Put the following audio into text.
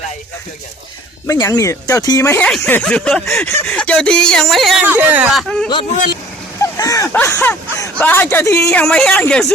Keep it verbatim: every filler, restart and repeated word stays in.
ไม่หยังนี่ เจ้าทีไม่แห้ง เจ้าทียังไม่แห้งเจ้ รถเพื่อน ป้าเจ้าทียังไม่แห้งเจ้า.